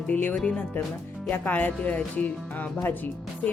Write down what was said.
डिलिव्हरीनंतर या काळ्या तिळाची भाजी.